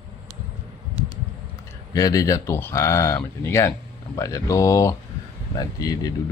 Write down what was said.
Biar dia jatuh. Ha, macam ni kan. Nampak jatuh. Nanti dia duduk.